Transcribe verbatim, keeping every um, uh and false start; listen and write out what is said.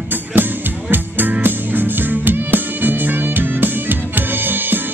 (no speech)